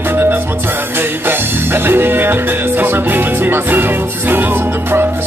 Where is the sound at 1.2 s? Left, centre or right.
Right.